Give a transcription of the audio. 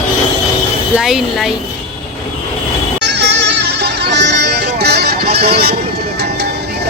Line line.